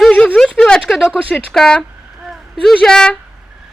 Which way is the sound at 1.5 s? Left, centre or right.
Centre.